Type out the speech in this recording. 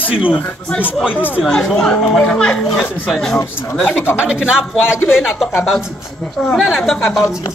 You know, we spoil this thing and it's not Amaka. Get inside the house now. Let's talk about it. Gị na talk about it. You na talk about it.